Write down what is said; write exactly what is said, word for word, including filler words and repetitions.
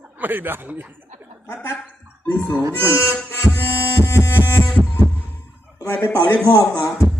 ไม่ดัง แป๊บแป๊บ ได้สองก่อน ทำไมไปเป่าเรียกพ่อมึงเหรอ